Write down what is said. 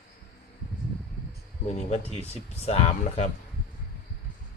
มื้อนี้วันที่ 13 นะครับ